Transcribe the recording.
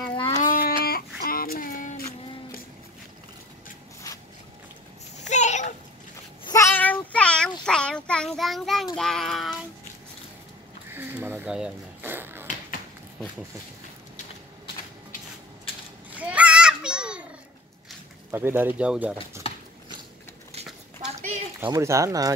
Sing, seng, seng, seng, seng, seng, seng, seng. Gimana gayanya? Papi. Tapi dari jauh jaraknya. Papi. Kamu di sana.